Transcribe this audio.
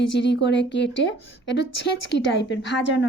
ঝিরি করে কেটে একটু ছেঁচকি টাইপের, ভাজা নয়।